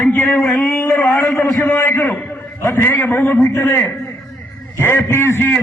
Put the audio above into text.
ಸಂಖ್ಯೆಯಲ್ಲಿ ಎಲ್ಲರೂ ಆಡಳಿತ ಪಕ್ಷದ ನಾಯಕರು. ಮತ್ತೆ ಹೇಗೆ ಬಹುಮತ ಸಿಗ್ತದೆ? ಕೆಪಿಸಿ.